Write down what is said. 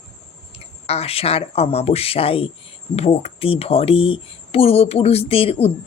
আষাঢ় অমাবস্যায় ভক্তি ভরে পূর্বপুরুষদের।